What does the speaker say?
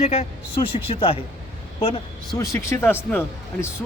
काय सुशिक्षित आहे, पण सुशिक्षित असणं आणि.